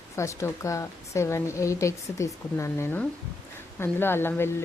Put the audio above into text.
First ఒక 7-8 eggs తీసుకున్నాను నేను. అందులో అల్లం వెల్లుల్లి.